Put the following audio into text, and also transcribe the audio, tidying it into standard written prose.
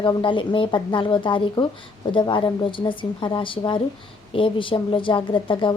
ఉండాలి? మే 14వ తారీఖు బుధవారం రోజున సింహరాశి వారు ఏ విషయంలో జాగ్రత్తగా?